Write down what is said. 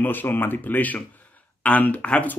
Emotional manipulation. And I haven't.